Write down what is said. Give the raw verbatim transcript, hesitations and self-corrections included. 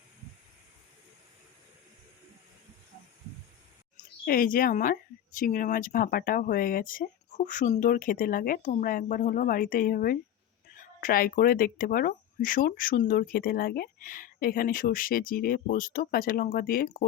এই যে আমার চিংড়ি মাছ ভাপাটাও হয়ে গেছে, খুব সুন্দর খেতে লাগে। তোমরা একবার হলো বাড়িতে এইভাবে ট্রাই করে দেখতে পারো, ভীষণ সুন্দর খেতে লাগে। এখানে সর্ষে, জিরে, পোস্ত, কাঁচা লঙ্কা দিয়ে।